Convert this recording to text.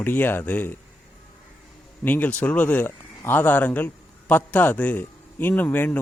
முடியாது. நீங்கள் சொல்வது ஆதாரங்கள் பத்தாது, இன்னும் வேண்டும்.